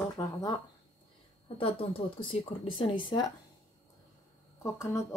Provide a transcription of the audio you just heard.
Raacdaa haddaad doonto waad kusii kordhisanaysaa coconut.